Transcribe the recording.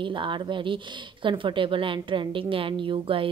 Are very comfortable and trending, and you guys.